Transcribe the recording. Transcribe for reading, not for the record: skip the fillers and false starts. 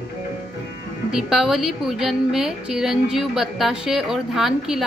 दीपावली पूजन में चिरंजीव, बताशे और धान की।